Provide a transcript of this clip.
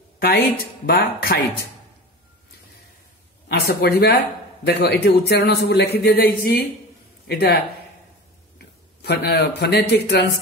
Kite ବା ଖାଇଟ୍। ଆସ ପଢିବା। ଦେଖ, ଏଠି ଉଚ୍ଚାରଣ ସବୁ ଲେଖି ଦିଆଯାଇଛି। ଏଟା ଫନେଟିକ।